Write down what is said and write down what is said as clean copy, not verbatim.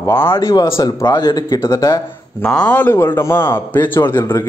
வாடிவாசல் project கிட்டத்தட்ட 4 வருடமாக பேச்சுவார்த்தையில் இருக்கு.